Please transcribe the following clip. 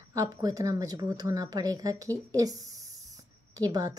आपको इतना मजबूत होना पड़ेगा कि इसकी बात।